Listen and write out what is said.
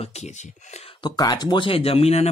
ઓળખીએ છીએ. તો કાચબો છે જમીન અને